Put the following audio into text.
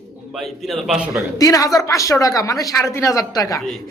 ভাই 3500 টাকা। 3500 টাকা, মানে 3500 টাকা। জি।